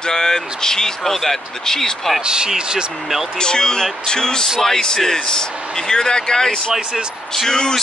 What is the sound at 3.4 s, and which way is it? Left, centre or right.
Speech, centre.